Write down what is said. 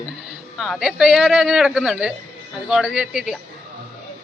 അത് FIR അങ്ങനെ നടക്കുന്നുണ്ട്. അത് കോടതി എത്തിയിട്ടില്ല.